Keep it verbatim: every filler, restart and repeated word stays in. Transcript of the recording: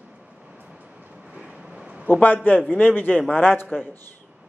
ઉપાધ્યાય વિનય વિજય મહારાજ કહે છે.